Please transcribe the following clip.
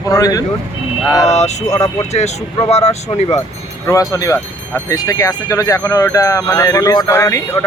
15 June. আর ওটা পড়ছে শুক্রবার আর শনিবার। শুক্রবার শনিবার। আর ফেস্টটা কি আসতে চলেছে এখনো ওটা মানে রিলিজ করেনি? ওটা।